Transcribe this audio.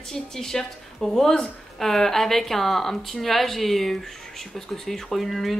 Petit t-shirt rose avec un petit nuage et je sais pas ce que c'est, je crois une lune.